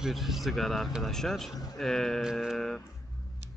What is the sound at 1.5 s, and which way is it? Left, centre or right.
Speech, left.